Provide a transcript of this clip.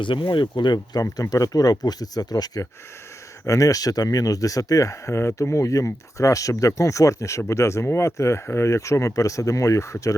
Зимою, коли там температура опуститься трошки нижче, там мінус 10, тому їм краще буде, комфортніше буде зимувати, якщо ми пересадимо їх через.